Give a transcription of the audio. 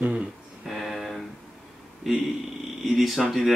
And it is something that